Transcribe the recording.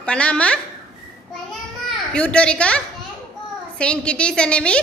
Panama, Puerto Rico, Saint Kitts and Nevis.